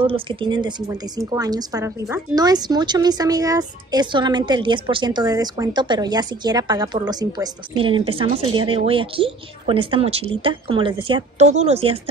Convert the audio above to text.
Los que tienen de 55 años para arriba. No es mucho, mis amigas, es solamente el 10% de descuento, pero ya siquiera paga por los impuestos. Miren, empezamos el día de hoy aquí con esta mochilita. Como les decía, todos los días.